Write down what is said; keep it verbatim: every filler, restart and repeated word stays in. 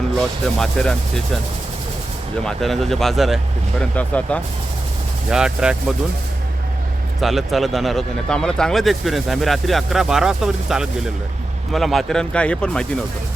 Lost Matheran station, जे माथेरानचं जे बाजार आहे तिथपर्यंत असं आता ह्या ट्रॅकमधून चालत चालत जाणार आहोत. आणि आता आम्हाला चांगलाच एक्सपिरियन्स आहे. आम्ही रात्री अकरा बारा वाजतापर्यंत चालत गेलेलो आहे. मला माथेरान काय हे पण माहिती नव्हतं.